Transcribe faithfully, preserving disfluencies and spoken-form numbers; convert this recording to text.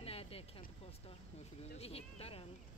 Nej, det kan jag inte påstå. Vi hittar den.